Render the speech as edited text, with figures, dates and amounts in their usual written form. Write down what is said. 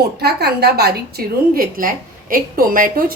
मोठा कांदा बारीक चिरून घेतलाय, एक टोमॅटो.